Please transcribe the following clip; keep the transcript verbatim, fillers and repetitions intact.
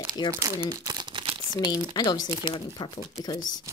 your opponent's main, and obviously if you're running purple, because